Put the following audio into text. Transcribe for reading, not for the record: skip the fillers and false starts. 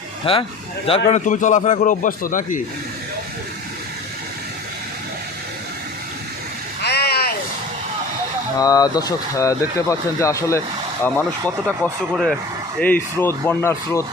হ্যাঁ, যার কারণে তুমি চলাফেরা করে অভ্যস্ত নাকি? দর্শক দেখতে পাচ্ছেন যে আসলে মানুষ কতটা কষ্ট করে এই স্রোত, বন্যার স্রোত।